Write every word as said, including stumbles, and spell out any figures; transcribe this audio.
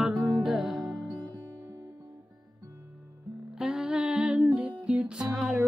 Under. And if you tolerate.